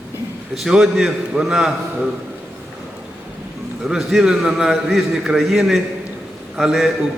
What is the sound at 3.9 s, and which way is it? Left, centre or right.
A man's voice, centre.